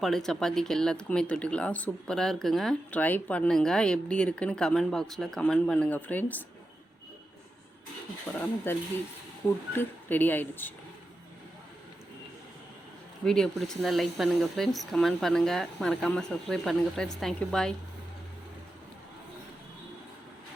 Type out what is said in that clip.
சாப்பாடு, சப்பாத்திக்கு எல்லாத்துக்குமே தொட்டுக்கலாம். சூப்பராக இருக்குங்க. ட்ரை பண்ணுங்கள். எப்படி இருக்குன்னு கமெண்ட் பாக்ஸில் கமெண்ட் பண்ணுங்கள் ஃப்ரெண்ட்ஸ். சூப்பரான தர்பி கூட்டு ரெடி ஆயிடுச்சு. வீடியோ பிடிச்சிருந்தா லைக் பண்ணுங்கள் ஃப்ரெண்ட்ஸ், கமெண்ட் பண்ணுங்கள், மறக்காமல் சப்ஸ்கிரைப் பண்ணுங்கள் friends. Thank you, bye.